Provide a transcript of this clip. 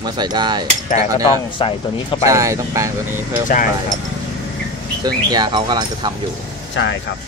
มาใส่ได้ แต่ก็ต้องใส่ตัวนี้เข้าไป ใช่ต้องแปลงตัวนี้เพิ่ม ใช่ เข้าไป ครับ ซึ่งเฮียเขากำลังจะทำอยู่ ใช่ครับ